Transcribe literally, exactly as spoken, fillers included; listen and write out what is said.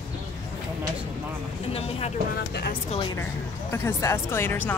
Don't mess with mama. And then we had to run up the escalator because the escalator's not.